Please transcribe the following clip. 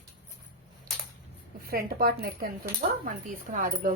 Front part neck ఎంత ఉందో మనం తీసుకున్న ఆది బ్లౌజ్.